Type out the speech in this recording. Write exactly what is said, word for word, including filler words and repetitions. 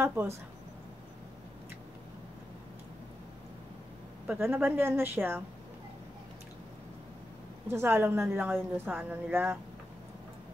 Tapos, pagka nabanlian na siya, isasalang na nila ngayon doon sa ano nila.